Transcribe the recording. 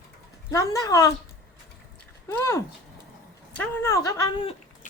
ลำได้หอ น้ำพะเนากับอัน